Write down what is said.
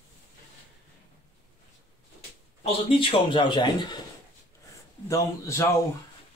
Als het niet schoon zou zijn, dan zou